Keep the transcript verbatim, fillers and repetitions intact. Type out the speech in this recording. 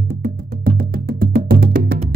(no speech)